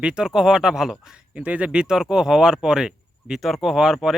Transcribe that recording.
বিতর্ক হওয়াটা ভালো, কিন্তু এই যে বিতর্ক হওয়ার পরে।